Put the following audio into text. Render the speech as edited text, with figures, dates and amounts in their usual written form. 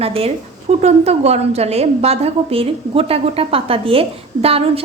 আপনাদের ফুটন্ত গরম জলে বাঁধাকপির গোটা গোটা পাতা দিয়ে দারুণ।